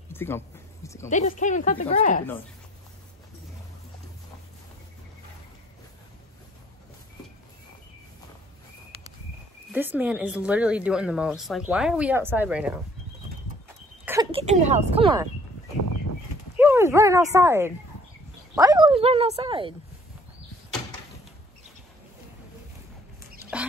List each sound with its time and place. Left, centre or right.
0.1 s a sound: centre
1.0 s speech: left
9.7 s speech: centre
14.3 s speech: right
16.5 s speech: centre